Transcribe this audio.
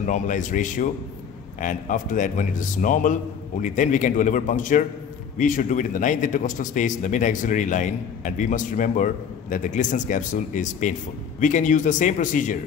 Normalized ratio, and after that, when it is normal, only then we can do a liver puncture. We should do it in the ninth intercostal space in the mid-axillary line, and we must remember that the Glisson's capsule is painful. We can use the same procedure.